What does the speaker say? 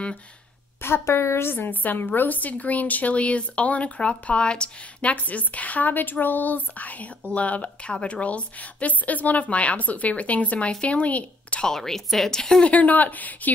peppers and some roasted green chilies all in a crock pot. Next is cabbage rolls. I love cabbage rolls. This is one of my absolute favorite things, and my family tolerates it. They're not huge.